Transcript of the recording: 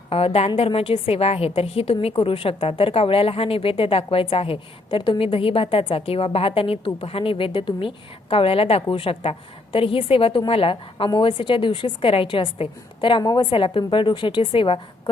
दानधर्माची सेवा आहे, तर ही तुम्ही करू शकता. तर कावळ्याला हा नैवेद्य दाखवायचा आहे, तर तुम्ही दही भाताचा किंवा भात आणि तूप हा नैवेद्य तुम्ही कावळ्याला दाखवू शकता. तर ही सेवा तुम्हाला अमावस्येच्या दिवशीच करायची असते. तर अमावस्येला पिंपळ वृक्षाची सेवा.